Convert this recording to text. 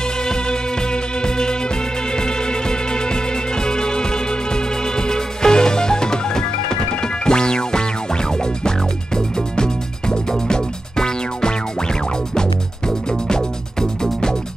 (no speech)